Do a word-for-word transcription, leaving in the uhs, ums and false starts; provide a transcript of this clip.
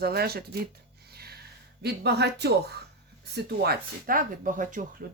Залежить від, від багатьох ситуацій, так, від багатьох людей.